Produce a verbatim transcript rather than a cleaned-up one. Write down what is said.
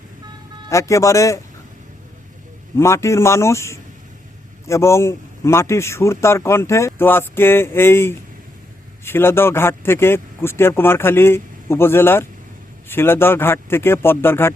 একেবারে মাটির মানুষ এবং মাটির সুর তার কণ্ঠে। তো আজকে এই শিলাইদহ ঘাট থেকে, কুষ্টিয়ার কুমারখালী উপজেলার শিলাইদহ ঘাট থেকে পদ্মার ঘাট।